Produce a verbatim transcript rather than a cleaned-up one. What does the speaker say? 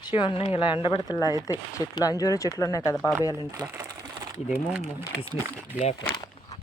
ఇవన్నీ ఇలా ఎండబెడితే అయితే చెట్లు, అంజూరు చెట్లు ఉన్నాయి కదా బాబాయ్ వాళ్ళ ఇంట్లో. ఇదేమో కిస్మిస్ బ్లాక్.